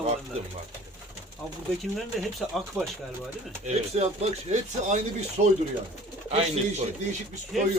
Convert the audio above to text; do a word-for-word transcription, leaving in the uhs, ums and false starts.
Baktım baktım. Ama buradakilerin de hepsi akbaş galiba, değil mi? Evet. Hepsi akbaş, hepsi aynı bir soydur yani. Hepsi değişik, Aynı soy. değişik bir soy yok.